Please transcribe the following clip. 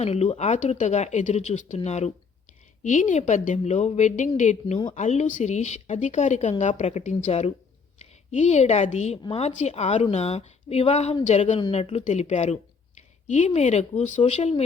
అభిమానులు ఆతృతగా ఎదురుచూస్తున్నారు. ఈ నేపథ్యంలో వెడ్డింగ్ డేట్ను అల్లు శిరీష్ అధికారికంగా ప్రకటించారు. ఈ ఏడాది మార్చి 6న వివాహం జరగనున్నట్లు తెలిపారు. ఈ మేరకు సోషల్